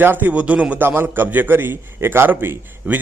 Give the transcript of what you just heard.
હજારથી વધુનો મુદ્દામાલ કબજે કરી એક આરોપી.